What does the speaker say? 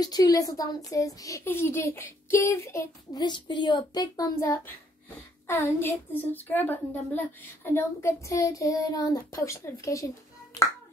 Two little dances. If you did, give this video a big thumbs up and hit the subscribe button down below. And don't forget to turn on the post notification.